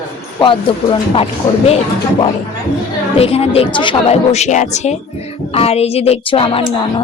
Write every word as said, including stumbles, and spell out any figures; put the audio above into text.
পদ্মপুরাণ পাঠ করবে একটু পরে। তো এখানে দেখছো সবাই বসে আছে। আর এই যে দেখছো আমার ননদ।